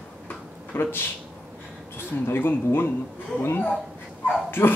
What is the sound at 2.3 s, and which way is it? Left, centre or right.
Speech, left.